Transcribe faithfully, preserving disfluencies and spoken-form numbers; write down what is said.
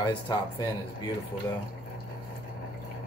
His top fin is beautiful though.